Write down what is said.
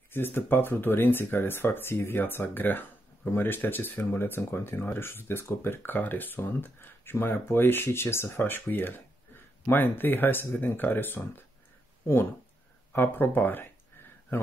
Există patru dorințe care îți fac ție viața grea. Urmărește acest filmuleț în continuare și o să descoperi care sunt și mai apoi și ce să faci cu ele. Mai întâi, hai să vedem care sunt. 1. Aprobare. În